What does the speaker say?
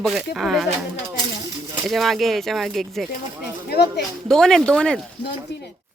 बघ, हा, याच्या मागे, याच्या मागे एक्झॅक्ट. हे बघ ते. दोन आहेत, दोन आहेत. दोन तीन आहेत.